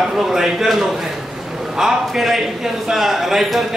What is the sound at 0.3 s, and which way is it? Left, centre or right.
A man's voice, centre.